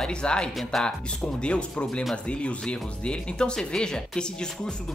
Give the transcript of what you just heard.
E tentar esconder os problemas dele e os erros dele. Então você veja que esse discurso do